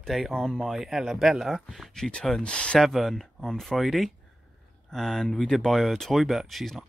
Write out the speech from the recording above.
Update on my Ellabella. She turned 7 on Friday, and we did buy her a toy, but she's not